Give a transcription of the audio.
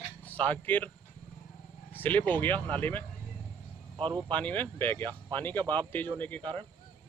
Sakir slip हो गया नाले में और वो पानी में बह गया। पानी का बहाव तेज होने के कारण।